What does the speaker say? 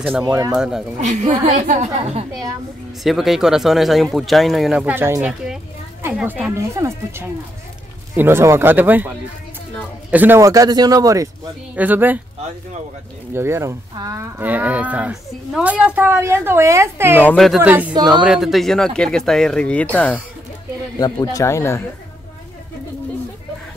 Se enamore más la comida. Te amo. Sí, porque hay corazones, hay un puchaino y una puchaina. Ay, vos también, eso no es puchaina. ¿Y no es aguacate, pues? No. ¿Es un aguacate, sí o no, Boris? Sí. ¿Eso ve? Ah, sí, es un aguacate. ¿Ya vieron? Ah, sí. No, yo estaba viendo este. No, hombre, yo te estoy diciendo aquel que está ahí arribita. La puchaina.